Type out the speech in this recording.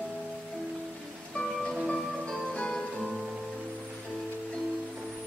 (no speech)